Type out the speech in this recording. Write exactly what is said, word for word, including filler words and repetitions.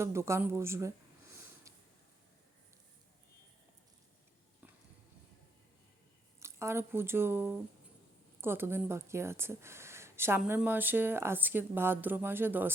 দোকান বসবে। আর পুজো কতদিন বাকি আছে? সামনের মাসে, আজকে ভাদ্র মাসে দশ।